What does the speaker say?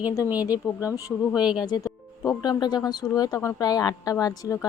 কিন্তু মেয়েদের প্রোগ্রাম শুরু হয়ে গেছে। তো প্রোগ্রামটা যখন শুরু হয় তখন প্রায় 8টা বাজছিল।